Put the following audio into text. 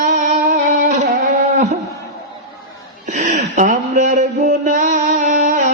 আমরার গুনাহ।